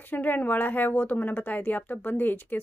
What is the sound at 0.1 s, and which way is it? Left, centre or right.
A woman's voice, left.